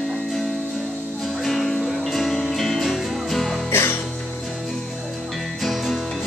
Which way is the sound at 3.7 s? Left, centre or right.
Left.